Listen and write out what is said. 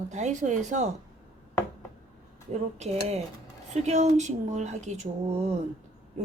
다이소에서 이렇게 수경식물 하기 좋은.